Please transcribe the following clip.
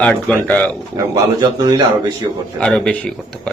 8 ঘন্টা। এবং ভালো যত্ন নিলে আরো বেশিও করতে পারে। আরো বেশি করতে পারে।